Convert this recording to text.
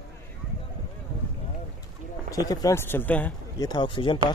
ठीक है फ्रेंड्स, चलते हैं। ये था ऑक्सीजन पार्क।